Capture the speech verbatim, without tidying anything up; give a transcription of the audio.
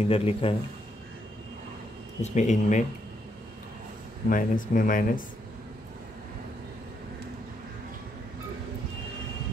इधर लिखा है, इसमें इन में माइनस में माइनस।